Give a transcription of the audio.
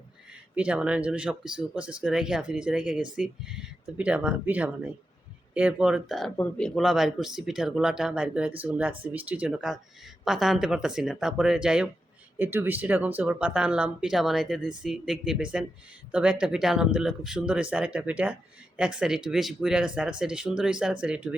পিঠা বানানোর জন্য সব কিছু প্রসেস করে রেখে ফ্রিজে রেখে গেছি। তো পিঠা বানাই। এরপর তারপর গোলা বাইর করছি, পিঠার গোলাটা বাইর করে কিছুক্ষণ রাখছি বৃষ্টির জন্য, পাতা আনতে পারতাছি না। তারপরে যাই হোক একটু বৃষ্টিটা কমছে, আবার পাতা আনলাম, পিঠা বানাইতে দিছি, দেখতেই পেয়েছেন। তবে একটা পিঠা আলহামদুলিল্লাহ খুব সুন্দর হয়েছে, আরেকটা পিঠা এক সাইডে একটু বেশি পুড়ে গেছে, আরেক সাইডে সুন্দর হয়েছে, আরেক সাইডে একটু।